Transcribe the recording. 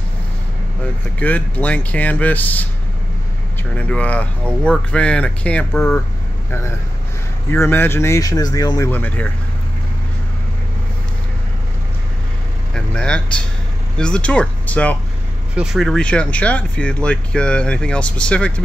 But a good blank canvas, turn into a work van, a camper, kind of your imagination is the only limit here. And that is the tour. So feel free to reach out and chat if you'd like anything else specific to be.